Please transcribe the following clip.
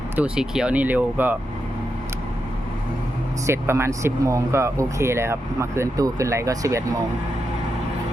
ตู้สีเขียวนี่เร็วก็ เสร็จประมาณ 10 โมงก็โอเคเลยครับ มาคืนตู้คืนไรก็ 11 โมง